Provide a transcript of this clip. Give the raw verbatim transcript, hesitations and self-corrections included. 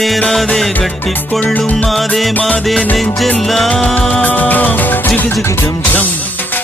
ராதே கட்டிக்கொள்ளும் மாதே மாதே நெஞ்செல்லாம் ஜிகு ஜிகு ஜம் ஜம்.